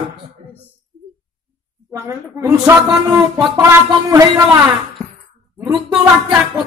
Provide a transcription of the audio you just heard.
କୃଷତନୁ ପତଳା ତନୁ ହେଇଗଲା, ମୃଦୁ ବାକ୍ୟା।